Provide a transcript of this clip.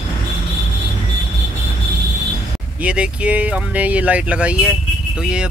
ये देखिए हमने ये लाइट लगाई है, तो ये।